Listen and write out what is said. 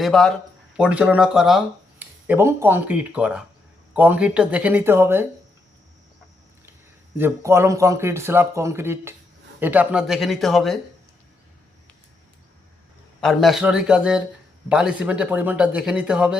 Labour পরিচালনা করা এবং কংক্রিট করা। কংক্রিটটা দেখে নিতে হবে যে কলম concrete, slab concrete, এটা আপনার দেখে নিতে হবে। আর ম্যাসনারি কাজের বালি সিমেন্টের পরিমাণটা দেখে নিতে হবে।